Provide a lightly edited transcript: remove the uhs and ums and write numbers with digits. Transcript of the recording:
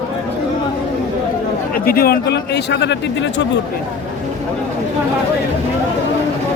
Video on করলাম, এই সাদাটা টিপ দিলে ছবি উঠবে।